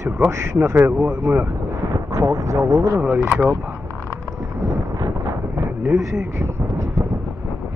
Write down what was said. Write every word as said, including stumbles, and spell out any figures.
To rush, nothing, what quality's all over the bloody shop. Music.